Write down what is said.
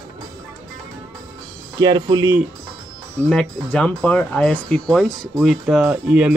Carefully make jumper ISP points with EMS.